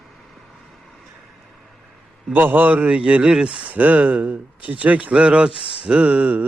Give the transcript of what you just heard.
Bahar gelirse çiçekler açsın.